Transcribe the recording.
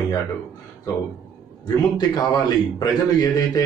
అయ్యాడు. సో విముక్తి కావాలి, ప్రజలు ఏదైతే